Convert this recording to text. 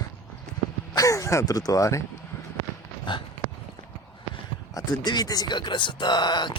На тротуарі. А тут дивіться, яка красота.